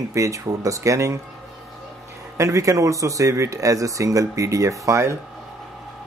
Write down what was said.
Page for the scanning, and we can also save it as a single PDF file.